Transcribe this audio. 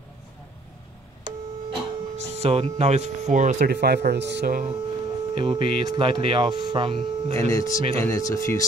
So now it's 435 hertz, so it will be slightly off from the middle. And it's a few